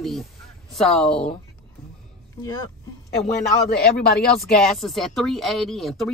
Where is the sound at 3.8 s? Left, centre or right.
Left.